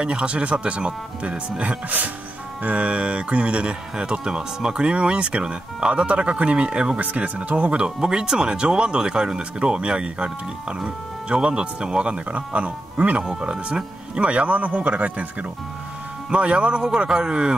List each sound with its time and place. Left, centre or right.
0.0 s speech: centre
16.3 s speech: right